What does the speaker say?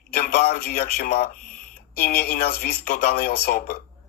Tym bardziej jak się ma imię i nazwisko danej osoby.